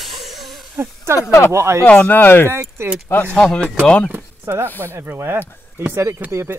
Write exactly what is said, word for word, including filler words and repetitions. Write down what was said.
Don't know what I Oh no, expected. That's half of it gone. So that went everywhere. He said it could be a bit